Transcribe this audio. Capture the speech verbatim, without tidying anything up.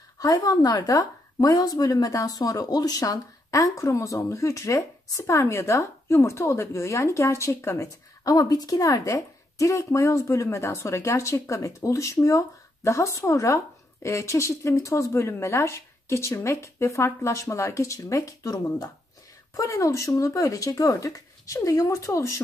Hayvanlarda mayoz bölünmeden sonra oluşan en kromozomlu hücre sperm ya da yumurta olabiliyor. Yani gerçek gamet. Ama bitkilerde direkt mayoz bölünmeden sonra gerçek gamet oluşmuyor. Daha sonra çeşitli mitoz bölünmeler geçirmek ve farklılaşmalar geçirmek durumunda. Polen oluşumunu böylece gördük. Şimdi yumurta oluşumu.